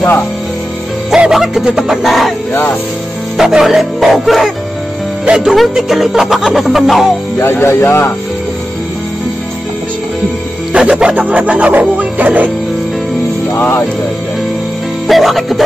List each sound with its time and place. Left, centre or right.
1.1 s speech: centre
3.3 s speech: centre
5.2 s speech: centre
5.5 s speech: centre
7.6 s speech: left
10.7 s music: centre
13.6 s music: left
15.0 s speech: centre